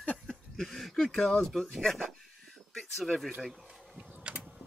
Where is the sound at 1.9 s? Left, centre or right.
Centre.